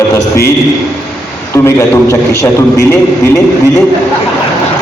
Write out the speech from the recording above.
असतील. तुम्ही काय तुमच्या खिशातून दिले दिले दिले?